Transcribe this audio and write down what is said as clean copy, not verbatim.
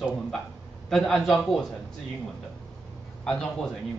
中文版，但是安装过程是英文的，安装过程英文。